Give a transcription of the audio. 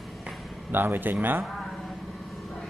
ដោះវាចេញមក។